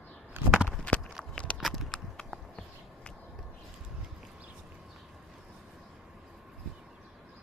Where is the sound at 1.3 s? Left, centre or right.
Centre.